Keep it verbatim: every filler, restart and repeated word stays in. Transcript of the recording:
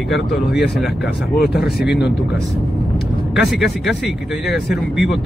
Predicar todos los días en las casas, vos lo estás recibiendo en tu casa. Casi, casi, casi que tendría que hacer un vivo.